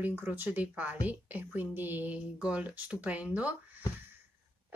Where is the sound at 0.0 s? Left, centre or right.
Right.